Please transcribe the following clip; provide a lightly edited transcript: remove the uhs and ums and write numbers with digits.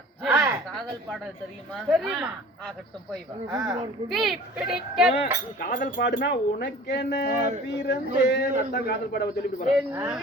காதல் பாடல் தெரியுமா? தெரியுமா? ஆகட்டும், போய் வா. தீ பிடிக்க. காதல் பாடுனா உனக்கென பிறந்தேன், அதான் காதல் பாட சொல்லிட்டு போறேன்.